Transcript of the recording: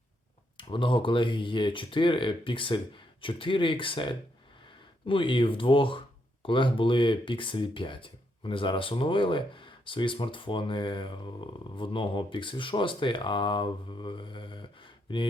В одного колеги є 4, Pixel 4 XL. Ну і в двох колег були Pixel 5. Вони зараз оновили свої смартфони. В одного Pixel 6, а в